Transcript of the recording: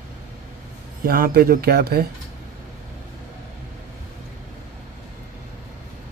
यहाँ पे जो कैप है।